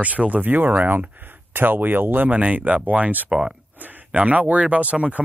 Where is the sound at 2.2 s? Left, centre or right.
Right.